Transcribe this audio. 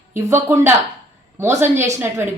ఇవ్వకుండా మోసం చేసినటువంటి.